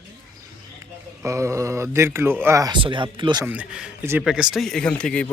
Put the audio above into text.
1.5 kilo, sorry, half kilo সামনে। এই যে প্যাকেজটাই এখান থেকেই।